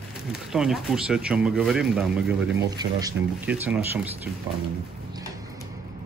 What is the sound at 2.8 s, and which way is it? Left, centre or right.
Speech, centre.